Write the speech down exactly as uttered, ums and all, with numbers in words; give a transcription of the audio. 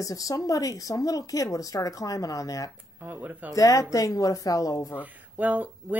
If somebody, some little kid would have started climbing on that, Oh, it would have fell right over. that thing would have fell over. Well, when